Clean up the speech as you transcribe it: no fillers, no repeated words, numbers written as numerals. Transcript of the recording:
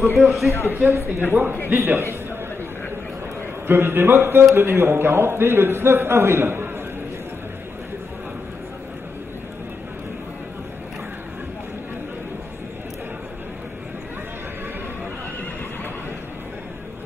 Sauteur chez Étienne et Grégoire Lilders. Jovis Desmottes, le numéro 40, né le 19 avril.